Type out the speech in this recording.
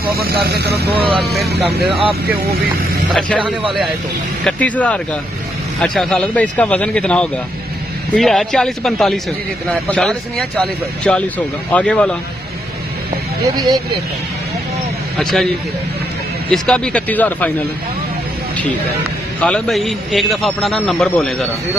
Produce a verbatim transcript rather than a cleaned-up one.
मोहब्बत करके चलो दो हजार रुपये कम दे आपके, वो भी अच्छा चाहने वाले आए तो। इकतीस हजार का। अच्छा खालिद भाई, इसका वजन कितना होगा? कोई है चालीस पैंतालीस? जी, जितना है, पैंतालीस नहीं है, चालीस है। चालीस होगा। आगे वाला? ये भी एक रेट है। अच्छा जी, इसका भी इकतीस हजार फाइनल। ठीक है खालिद भाई, एक दफा अपना ना नंबर बोलें जरा। जीरो।